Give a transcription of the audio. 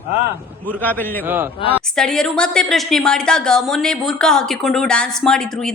बुरका पहनने को। ಸ್ಥಳೀಯರು ಮತ್ತೆ ಪ್ರಶ್ನೆ ಮಾಡಿದಾಗ ಮೊನ್ನೆ ಬುರ್ಕಾ ಹಾಕಿಕೊಂಡು ಡ್ಯಾನ್ಸ್ ಮಾಡಿದ್ರು.